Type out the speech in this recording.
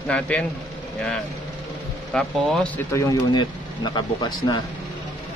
Natin. Yan. Tapos, ito yung unit. Nakabukas na.